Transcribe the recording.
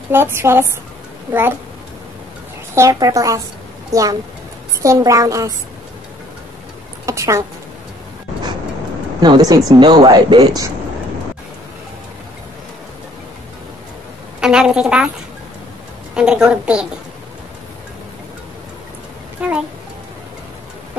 Lips red as blood. Hair purple as yam. Skin brown as a trunk. No, this ain't Snow White, bitch. I'm now gonna take a bath. I'm gonna go to bed. Hello.